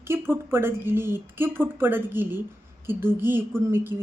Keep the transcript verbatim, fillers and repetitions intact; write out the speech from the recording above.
इतकी फूट पडत गेली, इतकी फूट पडत गेली की दोघी एकूणमेकी.